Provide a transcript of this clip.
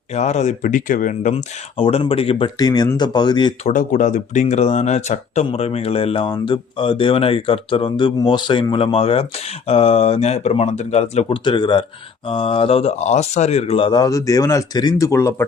யார் அதை பிடிக்க வேண்டும், உடன்படிக்கை பெட்டியின் எந்த பகுதியை தொடக்கூடாது, இப்படிங்கிறதான சட்ட முறைமைகளை எல்லாம் வந்து தேவனாகிய கர்த்தர் வந்து மோசேயின் மூலமாக நியாயப்பிரமாணத்தின் காலத்தில் கொடுத்திருக்கிறார். அதாவது ஆசாரியர்கள், அதாவது தேவனால் தெரிந்து கொள்ளப்பட்ட.